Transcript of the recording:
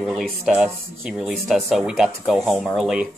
Released us. He released us, so we got to go home early.